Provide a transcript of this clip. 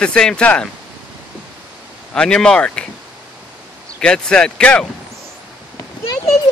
The same time. On your mark. Get set, go!